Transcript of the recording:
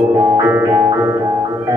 (no speech)